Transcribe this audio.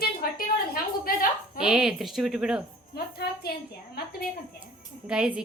ಹೊಟ್ಟೆ ನೋಡೋದು ಹೆಂಗ್ ಉಬ್ಬೇದ. ಏ, ದೃಷ್ಟಿ ಬಿಟ್ಟು ಬಿಡು. ಮತ್ತೆ ಹಾಕ್ತಿ ಅಂತ್ಯ, ಮತ್ತೆ ಬೇಕಂತ್ಯ. ಗೈಸ್.